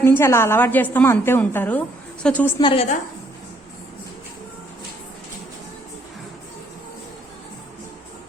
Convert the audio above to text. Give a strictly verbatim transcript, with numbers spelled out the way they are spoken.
నుంచి అలా అలవాటు చేస్తామో అంతే ఉంటారు. సో చూస్తున్నారు కదా.